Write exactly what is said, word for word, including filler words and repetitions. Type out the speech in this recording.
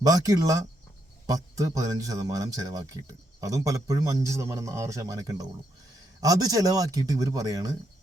ബാക്കിയുള്ള പത്ത് പതിനഞ്ച് ശതമാനം ചിലവാക്കിയിട്ട്, അതും പലപ്പോഴും അഞ്ച് ശതമാനം ആറ് ശതമാനമൊക്കെ ഉണ്ടാവുള്ളൂ, അത് ചിലവാക്കിയിട്ട് ഇവർ പറയാണ്.